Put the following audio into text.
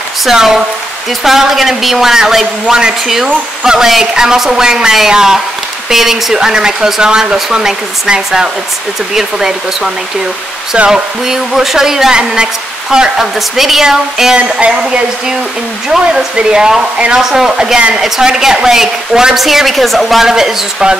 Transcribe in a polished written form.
So there's probably going to be one at like 1 or 2, but like I'm also wearing my bathing suit under my clothes, so I want to go swimming because it's nice out. It's a beautiful day to go swimming too. So we will show you that in the next part of this video, and I hope you guys do enjoy this video. And also, again, it's hard to get like orbs here because a lot of it is just bugs.